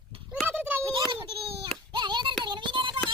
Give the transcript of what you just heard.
నువ్వు తిరుగుతున్నాయి.